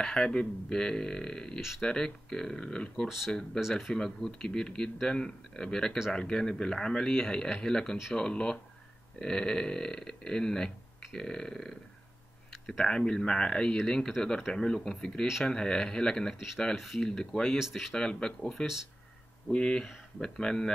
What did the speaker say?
حابب يشترك، الكورس اتبذل فيه مجهود كبير جدا، بيركز على الجانب العملي، هيأهلك ان شاء الله انك تتعامل مع اي Lync تقدر تعمله configuration، هيأهلك انك تشتغل field كويس، تشتغل back office. وبتمنى.